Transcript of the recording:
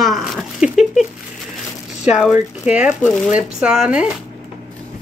Shower cap with lips on it.